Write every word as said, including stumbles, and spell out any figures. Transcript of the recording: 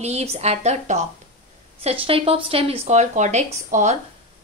Leaves at the top. Such type of stem is called caudex or.